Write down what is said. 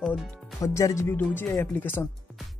1000 GB ଦେଉଛି ଏ application.